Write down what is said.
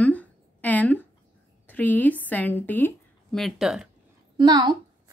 N 3 centimeter. Now.